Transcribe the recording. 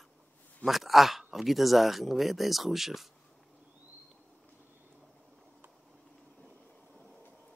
מאכט אה אויף גוטע זאכן, ווערט דאס חשוב.